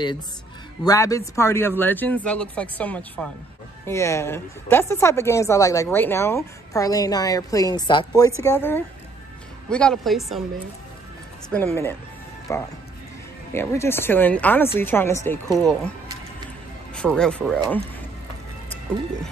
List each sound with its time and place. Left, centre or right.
0.8 s a woman's voice: centre
11.5 s a woman's voice: centre
16.9 s speech: centre